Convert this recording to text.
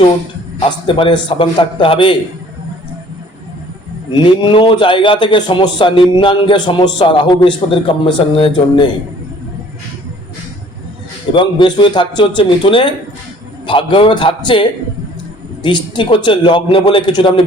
চোট আসতে পারে, সাবধান থাকতে হবে। নিম্ন জায়গা থেকে সমস্যা, নিম্নাঙ্গে সমস্যা রাহু বৃহস্পতির কম্বিনেশনের জন্যে। এবং বৃহস্পতি থাকছে হচ্ছে মিথুনে, ভাগ্যভাবে থাকছে, দৃষ্টি করছে লগ্নে বলে কিছুটা আপনি।